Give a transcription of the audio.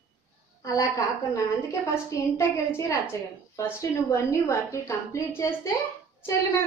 అలా కాకుండా అందుకే ఫస్ట్ ఇంట గెలిచి రచ్చగలి. ఫస్ట్ నువ్వు అన్ని వర్క్లు కంప్లీట్ చేస్తే చెల్లి మీద.